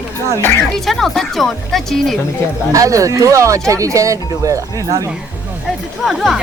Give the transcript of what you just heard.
လာပြီ။ ဂျက်ကီချန်တော့တက်ကြော်တက်ကြီးနေပြီ။ အဲ့ဒါတို့အောင်ဂျက်ကီချန်နဲ့တူတူပဲလား။ လာပြီ။ အဲထူထူထူ။